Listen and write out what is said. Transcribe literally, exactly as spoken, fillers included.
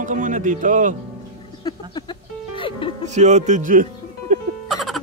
Ka muna dito. Si Ate J.